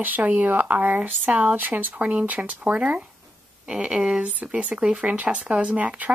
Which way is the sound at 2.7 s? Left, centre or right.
Right.